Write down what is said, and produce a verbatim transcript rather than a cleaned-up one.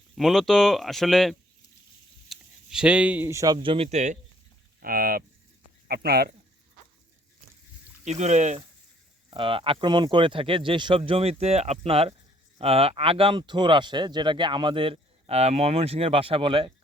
মূলত আসলে সেই সব জমিতে আপনার ইঁদুরে আক্রমণ করে থাকে। যেসব জমিতে আপনার আগাম থোর আসে, যেটাকে আমাদের ময়মনসিংহের ভাষায় বলে।